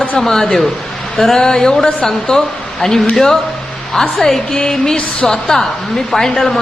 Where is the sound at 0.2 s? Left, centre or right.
Centre.